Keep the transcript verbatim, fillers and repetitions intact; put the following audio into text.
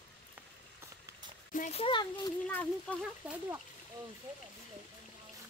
Mẹ cứ làm gì thì làm nhưng con hát tới được. Ừ, thế mà đi lấy con rau.